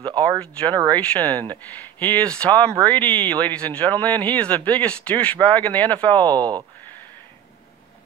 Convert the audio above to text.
Our generation. He is Tom Brady, ladies and gentlemen. He is the biggest douchebag in the NFL.